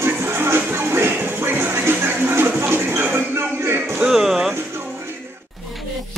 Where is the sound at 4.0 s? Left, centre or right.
Centre.